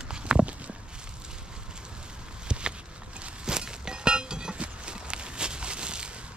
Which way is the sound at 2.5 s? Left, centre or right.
Right.